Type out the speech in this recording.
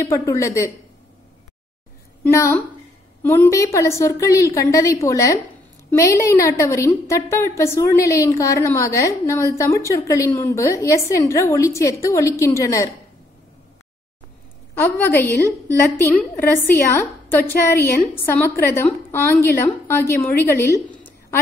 செய்யப்பட்டுள்ளது. நாம் முன்பே பல சொற்களில் கண்டதைப் போல மேலை நாட்டவரின் தட்பவெட்ப சூழ்நிலையின் காரணமாக நமது தமிழ்ச் சொற்களின் முன்பு எஸ் என்ற ஒலி சேர்த்து ஒலிக்கின்றனர். அவ்வகையில் லத்தீன், ரஷ்யா, தொச்சாரியன், சமக்கிரதம், ஆங்கிலம் ஆகிய மொழிகளில்.